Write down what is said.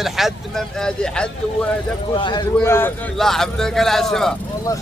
حد ما مآذي حد، وهذا كلشي زوين. الله يحفظك العشرة.